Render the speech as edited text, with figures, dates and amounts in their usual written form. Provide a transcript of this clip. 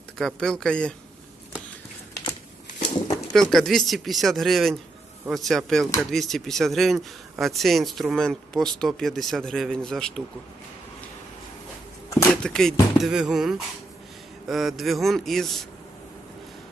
Така пилка є. Пилка 250 гривень. Оця пилка 250 гривень, а цей інструмент по 150 гривень за штуку. Є такий двигун. Двигун із